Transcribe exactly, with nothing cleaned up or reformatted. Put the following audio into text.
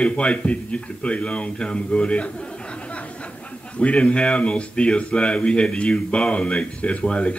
The white people used to play a long time ago. They, we didn't have no steel slide. We had to use ball necks. That's why they